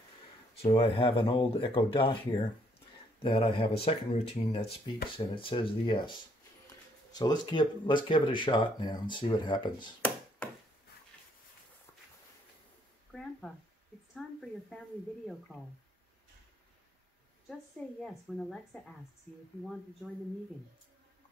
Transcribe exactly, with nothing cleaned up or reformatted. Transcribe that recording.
So I have an old Echo Dot here that I have a second routine that speaks and it says the yes. So let's give, let's give it a shot now and see what happens. Grandpa, it's time for your family video call. Just say yes when Alexa asks you if you want to join the meeting.